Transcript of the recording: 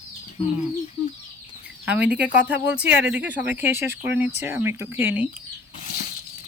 আমি এদিকে কথা বলছি আর এদিকে সবাই খেয়ে শেষ করে নিচ্ছে, আমি একটু খেয়ে নিই।